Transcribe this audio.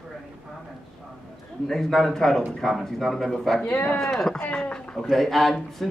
For any comments on this. He's not entitled to comments. He's not a member of faculty council. Okay, and since